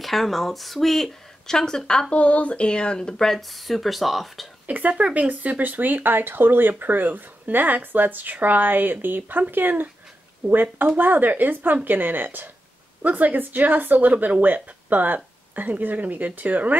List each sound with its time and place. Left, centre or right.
0.0 s speech: centre
2.1 s speech: left; by 3.3 s centre
3.3 s speech: centre
4.6 s speech: right
13.0 s speech: right
14.1 s speech: right
14.4 s speech: right